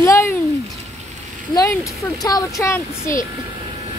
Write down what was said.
Loaned from Tower Transit.